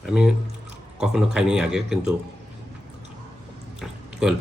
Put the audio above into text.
আমি কখনো খাইনি আগে, কিন্তু কোয়েল।